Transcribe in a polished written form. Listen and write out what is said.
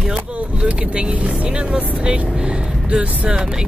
Heel veel leuke dingen gezien in Maastricht. Dus ik